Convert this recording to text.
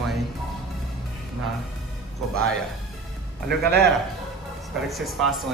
Aí na cobaia. Valeu, galera! Espero que vocês façam.